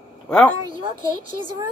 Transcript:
Well, Are you okay, Chizuru?